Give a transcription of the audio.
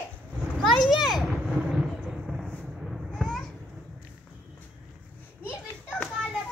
പയ്യെ. നീ വിട്ടോ.